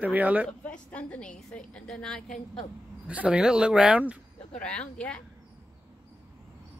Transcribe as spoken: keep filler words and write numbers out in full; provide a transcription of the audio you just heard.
There we are, look. A vest underneath it, and then I can, oh. Just having a little look round. Look around, yeah.